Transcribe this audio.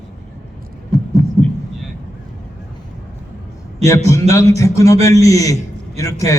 예, 분당 테크노밸리 이렇게.